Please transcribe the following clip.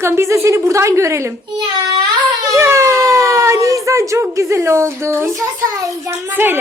Biz de seni buradan görelim. Ya. Ya Nisan, çok güzel oldun. Bir şey söyleyeceğim ben. Söyle.